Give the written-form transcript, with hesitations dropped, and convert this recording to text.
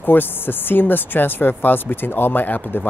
Of course, it's a seamless transfer of files between all my Apple devices.